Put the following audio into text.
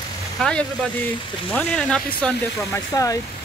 Hi everybody, good morning and happy Sunday from my side.